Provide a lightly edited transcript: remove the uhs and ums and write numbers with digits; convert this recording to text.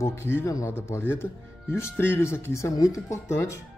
Boquilha no lado da palheta e os trilhos aqui. Isso é muito importante.